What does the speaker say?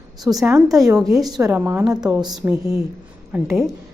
సుశాంత యోగేశ్వర మానతోస్మి అంటే.